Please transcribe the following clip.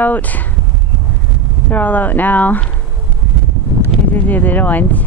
Out. They're all out now. These are the little ones.